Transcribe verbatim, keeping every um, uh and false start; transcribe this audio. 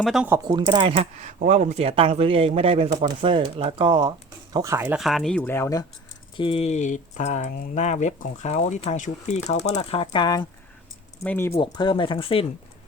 ไม่ต้องขอบคุณก็ได้นะ เพราะว่าผมเสียตังค์ซื้อเองไม่ได้เป็นสปอนเซอร์ แล้วก็เขาขายราคานี้อยู่แล้วเนอะที่ทางหน้าเว็บของเขาที่ทาง Shopee เขาก็ราคากลาง ไม่มีบวกเพิ่มอะไรทั้งสิ้น